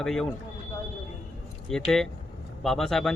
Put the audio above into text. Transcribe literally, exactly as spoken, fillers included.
येऊन येथे बाबासाहेबांच्या.